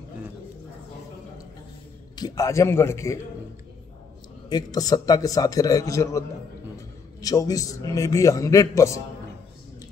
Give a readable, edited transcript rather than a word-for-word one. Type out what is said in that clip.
कि आजमगढ़ के एक तो सत्ता के साथ रहे की जरूरत बा। 24 में भी 100%।